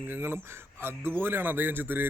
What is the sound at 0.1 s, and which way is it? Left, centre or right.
A man's voice, right.